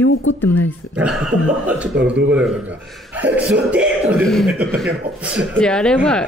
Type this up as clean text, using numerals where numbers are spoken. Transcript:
も怒ってもないです。ちょっと動画ではなんか、早く座ってとか言ってたけど。じゃあ、あれは。